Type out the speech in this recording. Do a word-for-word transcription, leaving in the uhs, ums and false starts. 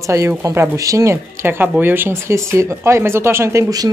Saiu comprar buchinha, que acabou e eu tinha esquecido. Olha, mas eu tô achando que tem buchinha.